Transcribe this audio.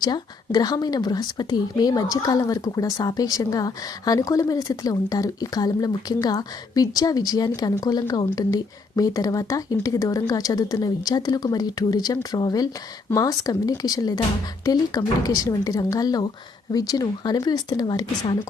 గ్రహమైన బృహస్పతి మే మధ్యకాలం వరకు కూడా సాపేక్షంగా అనుకూలమైన స్థితిలో ఉంటారు. ఈ కాలంలో ముఖ్యంగా విద్యా విజయానికి అనుకూలంగా ఉంటుంది. మే తర్వాత ఇంటికి దూరంగా చదువుతున్న విద్యార్థులకు మరియు tourism, travel, mass communication లేదా టెలికమ్యూనికేషన్ వంటి రంగాల్లో విద్యను అనుభవిస్తున్న వారికి సానుకూల.